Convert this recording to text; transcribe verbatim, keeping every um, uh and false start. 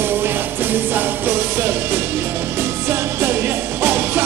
Jag tar sant och sönder igen, sönder igen.